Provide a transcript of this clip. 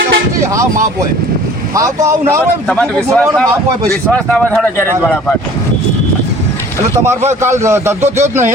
હા, માપ હોય. હા, તો આવું ના હોય. તમને વિશ્વાસ બોલવાનો માપ હોય પછી. વિશ્વાસ ના હોય થોડો ગેરેજ વાળા પર. એટલે તમારા પાસે કાલ ધંધો થયો જ નહીં.